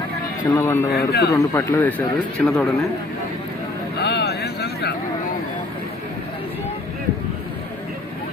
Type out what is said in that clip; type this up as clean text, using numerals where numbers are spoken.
చిన్న బండ వరకు రెండు పట్లు వేశారు చిన్న దూడని.